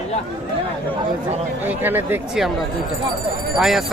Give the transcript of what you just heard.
এই যে এইখানে দেখছি আমরা দুইটা। ভাই।